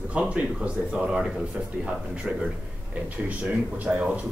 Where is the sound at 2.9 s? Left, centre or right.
Right.